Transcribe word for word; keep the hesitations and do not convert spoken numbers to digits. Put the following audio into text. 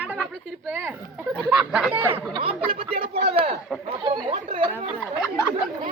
மாப்பிள்ளை சிரிப்பு. மாப்பிள்ளை பத்தி எடை போடாத. அப்புறம் மோட்டர்.